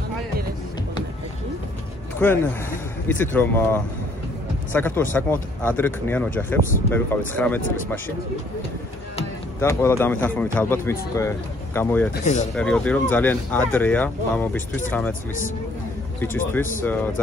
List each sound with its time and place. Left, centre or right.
2.1 s speech: centre
9.6 s speech: centre
12.1 s speech: left
12.5 s speech: centre
16.2 s speech: centre